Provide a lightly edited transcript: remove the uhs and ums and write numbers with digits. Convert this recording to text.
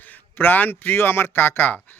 প্রাণ প্রিয় আমার কাকা।